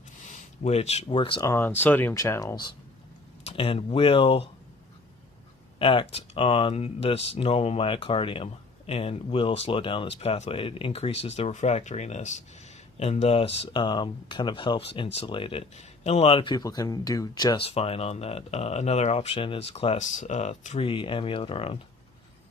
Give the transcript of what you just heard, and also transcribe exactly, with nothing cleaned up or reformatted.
which works on sodium channels and will act on this normal myocardium and will slow down this pathway. It increases the refractoriness and thus um, kind of helps insulate it. And a lot of people can do just fine on that. Uh, another option is class uh, three amiodarone.